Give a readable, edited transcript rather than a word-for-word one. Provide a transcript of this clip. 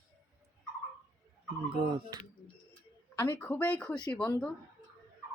Good. আমি খুবই খুশি বন্ধু।